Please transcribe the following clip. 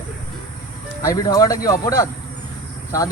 Hybrid হওয়াটা কি অপরাধ?